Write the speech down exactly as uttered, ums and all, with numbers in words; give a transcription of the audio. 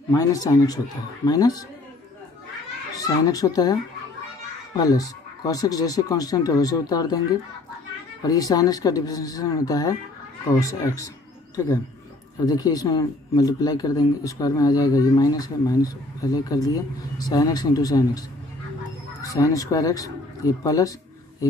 Minus sine x होता है, minus sine x होता है plus cos x जैसे कांस्टेंट है वैसे उतार देंगे, और ये साइन एक्स का डिफ्रेंशिएशन होता है कॉस एक्स, ठीक है। अब देखिए इसमें मल्टीप्लाई कर देंगे, स्क्वायर में आ जाएगा, ये माइनस है, माइनस पहले कर दिए, sine x into sine x sine square x, ये प्लस।